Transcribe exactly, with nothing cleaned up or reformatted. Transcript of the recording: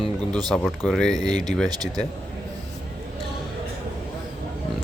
কিন্তু সাপোর্ট করে এই ডিভাইসটিতে।